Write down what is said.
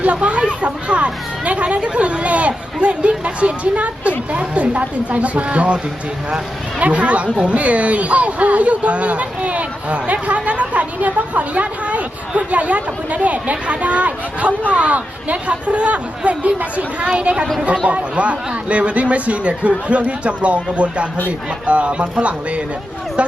แล้วก็ให้สัมผัสนะคะนั่นก็คือเล vending machine ที่น่าตื่นเต้นตื่นตาตื่นใจมาก สุดยอดจริงๆฮะ นะคะ อยู่ข้างหลังผมนี่เอง ๆโอ้โหอยู่ตรงนี้นั่นเอง อ่า นะคะงั้นโอกาสนี้เนี่ยต้องขออนุญาตให้คุณยาย่ากับคุณณเดชน์นะคะได้ทดลองนะคะเครื่อง vending machine ให้นะคะทุก ต้อง ท่าน บอกก่อนว่า ได้ เล vending machine เนี่ยคือเครื่องที่จำลองกระบวนการผลิตมันฝรั่งเลเนี่ยตั้ง